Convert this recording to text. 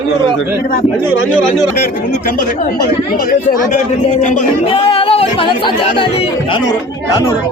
500 500 500 2350 9 9 400 400.